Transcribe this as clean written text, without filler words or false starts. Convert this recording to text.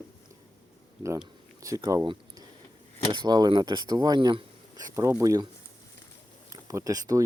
Да, цікаво. Прислали на тестування. Спробую. Потестую.